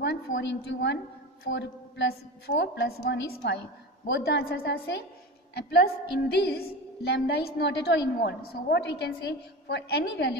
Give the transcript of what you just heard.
1, 4 into 1, 4 plus 4 plus 1 is 5. Both the answers are same, and plus in this lambda is not at all involved. So what we can say, for any value.